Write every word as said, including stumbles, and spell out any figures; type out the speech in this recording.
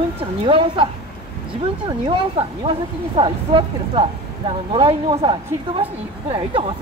分ちの庭をさ、自分ちの庭をさ、庭先にさ、居座ってるさ、あの野良犬をさ、蹴り飛ばしに行くくらいはいいと思います。